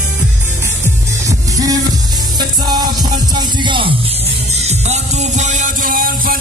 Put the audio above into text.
Kita Pancang 3, Batu Buaya Johan.